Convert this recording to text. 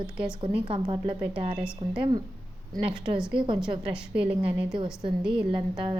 ఉతికేసుకుని కంఫర్ట్లో పెట్టి ఆరేసుకుంటే నెక్స్ట్ రోజుకి కొంచెం ఫ్రెష్ ఫీలింగ్ అనేది వస్తుంది. ఇల్లంతా.